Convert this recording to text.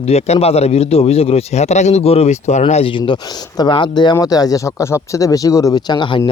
দুই একখান বাজারের বিরুদ্ধে অভিযোগ রয়েছে, হ্যাঁ তারা কিন্তু গরু বেচতে পারে না আজ পর্যন্ত। তবে আর দেয়া মতে আজ সবচেয়ে বেশি গরু বেচছে হান্না।